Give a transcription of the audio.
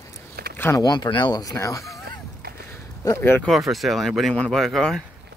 Kind of want Brunello's now. Oh, got a car for sale. Anybody want to buy a car?